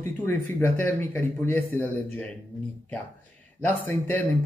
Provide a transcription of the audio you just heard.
Imbottitura in fibra termica di poliestere allergenica. Lastra interna in